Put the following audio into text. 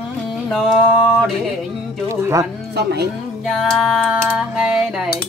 Nó đến chú anh nhà ngày này.